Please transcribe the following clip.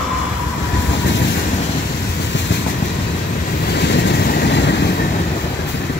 (no speech)